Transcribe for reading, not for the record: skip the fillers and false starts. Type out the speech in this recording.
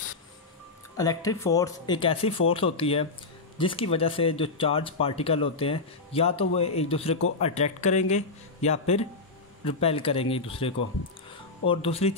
Electric force एक ऐसी force होती है जिसकी वजह से जो चार्ज पार्टिकल होते हैं या तो वो एक दूसरे को अट्रैक्ट करेंगे या फिर रिपेल करेंगे एक दूसरे को। और दूसरी।